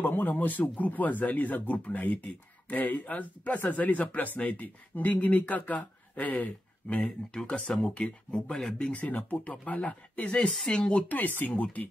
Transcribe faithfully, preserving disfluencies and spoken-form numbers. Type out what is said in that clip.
Bamona mwasi oyo, groupe oyo azali eza groupe na ye te, eh, place azali eza place na ye te, ndenge ne kaka eh, mais toyoka sango ke mobali abengisa ye na Poto, abala. Eza esengo to esengo te?